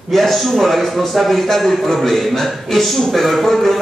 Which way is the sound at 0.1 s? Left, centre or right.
Centre.